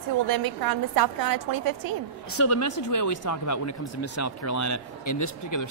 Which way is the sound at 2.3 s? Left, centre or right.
Left.